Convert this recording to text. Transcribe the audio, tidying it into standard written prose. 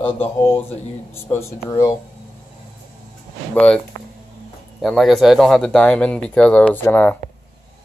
Of the holes that you're supposed to drill. But, and like I said, I don't have the diamond because I was gonna